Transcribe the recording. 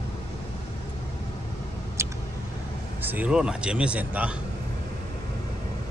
གཟིགས་རོགས་གནང་། རྗེས་མའི་སེམས་ད།